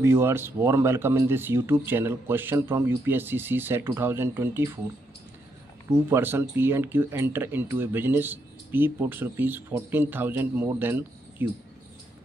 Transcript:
Viewers, warm welcome in this YouTube channel. Question from UPSC CSAT 2024. Two person P and Q enter into a business. P puts rupees 14,000 more than Q.